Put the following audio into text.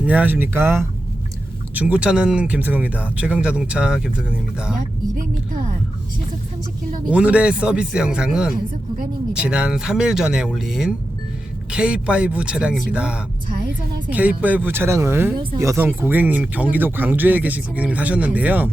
안녕하십니까. 중고차는 김석영이다. 최강자동차 김석영입니다. 약 200m 앞 시속 30km. 오늘의 서비스 영상은 단속 구간입니다. 지난 3일 전에 올린 K5 차량입니다. 좌회전하세요. K5 차량을 여성 고객님, 경기도 광주에 계신 고객님이 사셨는데요.